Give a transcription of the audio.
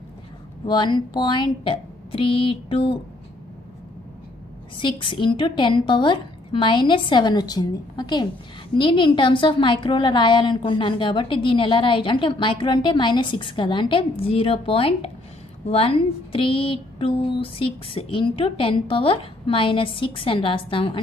1.326 into 10 power -7 వచ్చింది. Okay, నేను in terms of మైక్రోలో రాయాలనుకుంటున్నాను కాబట్టి దీన్ని ఎలా రాయొచ్చు అంటే, మైక్రో అంటే -6 కదా, అంటే 0.1326 into 10 power -6 అని రాస్తాము.